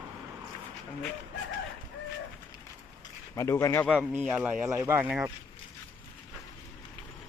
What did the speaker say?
ทางนี้ มาดูกันครับว่ามีอะไรอะไรบ้างนะครับ